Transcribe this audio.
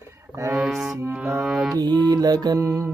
ऐसी लागी लगन।